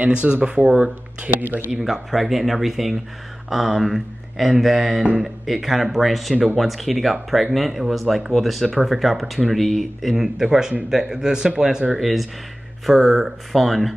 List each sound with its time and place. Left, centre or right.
0.0 s speech: right
1.8 s speech: centre
12.0 s speech: centre